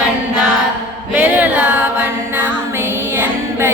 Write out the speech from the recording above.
கண்டார் வெருளா வண்ணம் மெய்யன்ப.